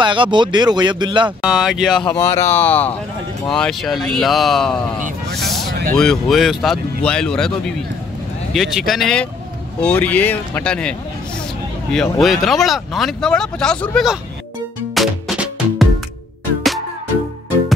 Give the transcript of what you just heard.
आएगा, बहुत देर हो गई अब्दुल्ला। आ गया हमारा माशाल्लाह। ओए होए उस्ताद, बॉयल हो रहा है तो अभी भी। ये चिकन है और ये मटन है। ये ओए इतना बड़ा नान, इतना बड़ा 50 रुपए का।